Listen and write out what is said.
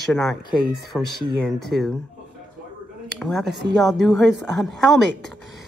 Astronaut case from Shein too. Well, I can see y'all do his helmet.